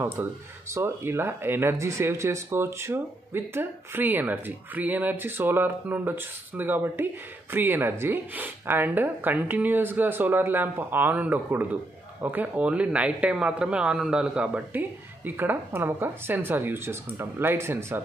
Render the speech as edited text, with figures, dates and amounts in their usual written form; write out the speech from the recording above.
అవుతుంది. సో ఇలా energy save చేసుకోవచ్చు with free energy. Free energy solar నుండి వస్తుంది కాబట్టి free energy. And కంటిన్యూస్గా solar lamp on ఉండకూడదు. Okay, only night time మాత్రమే ఆన్ ఉండాలి కాబట్టి ఇక్కడ మనం ఒక సెన్సార్ యూజ్ చేసుకుంటాం, లైట్ సెన్సార్.